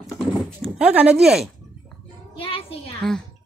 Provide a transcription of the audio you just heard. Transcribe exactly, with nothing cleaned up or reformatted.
He kana die. Yes, yeah.